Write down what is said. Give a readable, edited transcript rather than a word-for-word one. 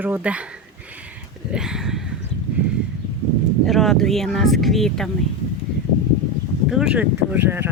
Природа радує нас квітами. Дуже-дуже.